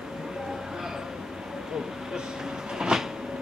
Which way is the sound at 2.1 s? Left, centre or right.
Centre.